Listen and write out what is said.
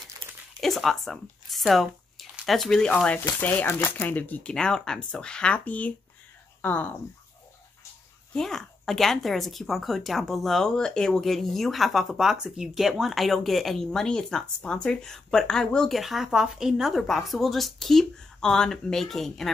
It's awesome. So that's really all I have to say. I'm just kind of geeking out. I'm so happy. Yeah. Again, there is a coupon code down below. It will get you half off a box if you get one. I don't get any money. It's not sponsored, but I will get half off another box. So we'll just keep on making. And